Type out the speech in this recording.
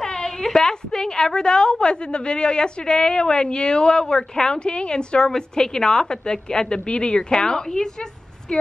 Best thing ever though was in the video yesterday when you were counting and Storm was taking off at the beat of your count. No, he's just scared.